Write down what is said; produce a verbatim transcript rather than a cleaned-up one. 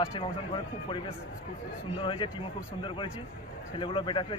First time অংশগ্রহণ করে খুব পরিবেশ খুব সুন্দর হয়েছে, টিমও খুব সুন্দর করেছি, ছেলেগুলো বেটার।